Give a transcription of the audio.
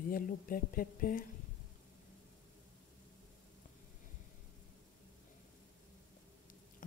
Yellow bell pepper.